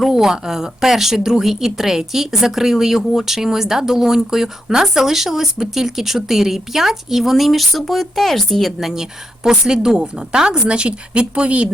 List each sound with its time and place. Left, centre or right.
0.0 s speech: centre
8.9 s speech: centre; by 11.7 s right